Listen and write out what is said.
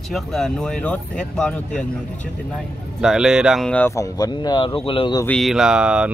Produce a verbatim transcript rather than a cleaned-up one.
Trước là nuôi rốt hết bao nhiêu tiền rồi từ trước đến nay? Đại Lê đang phỏng vấn Rottweiler Gervi là.